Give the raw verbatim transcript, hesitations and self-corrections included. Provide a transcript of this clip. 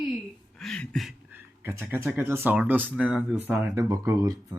కచ్చ కచ్చ కచ్చ సౌండ్ వస్తుంది అని చూస్తానంటే బొక్క కొరుకుతుంది.